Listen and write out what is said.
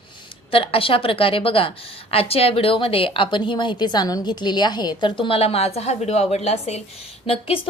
तर अशा प्रकारे बघा, आजच्या या व्हिडिओमध्ये आपण ही माहिती जाणून घेतलेली आहे. तर तुम्हाला माझा हा व्हिडिओ आवडला असेल, नक्कीच.